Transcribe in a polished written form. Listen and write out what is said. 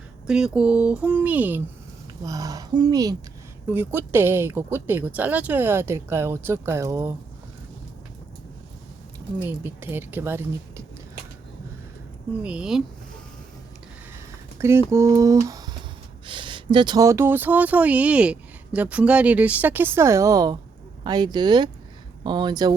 그리고 홍미인, 와, 홍미인 여기 꽃대, 이거 꽃대 이거 잘라줘야 될까요? 어쩔까요? 홍미인 밑에 이렇게 마른 잎 홍미인. 그리고 이제 저도 서서히 이제 분갈이를 시작했어요. 아이들. 이제.